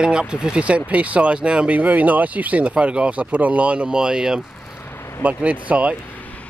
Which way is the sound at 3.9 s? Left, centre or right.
Centre.